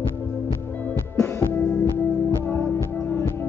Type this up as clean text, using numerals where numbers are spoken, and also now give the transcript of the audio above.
(no speech)